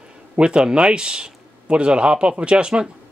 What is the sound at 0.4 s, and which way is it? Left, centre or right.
Speech, right.